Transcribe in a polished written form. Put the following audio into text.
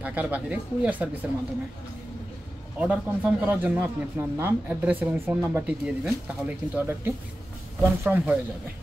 ঢাকার বাইরে কুরিয়ার সার্ভিসের মাধ্যমে। অর্ডার কনফার্ম করার জন্য আপনি আপনার নাম, অ্যাড্রেস এবং ফোন নাম্বারটি দিয়ে দিবেন, তাহলে কিন্তু অর্ডারটি কনফার্ম হয়ে যাবে।